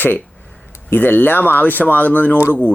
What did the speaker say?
പക്ഷേ ഇതെല്ലാം ആവശ്യമാകുന്നതിനോടുകൂടി.